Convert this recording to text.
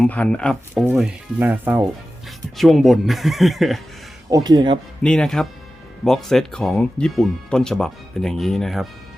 3,000 up โอ้ย น่าเศร้า ช่วงบน โอเคครับ นี่นะครับ box set ของญี่ปุ่นต้นฉบับเป็นอย่างนี้นะครับ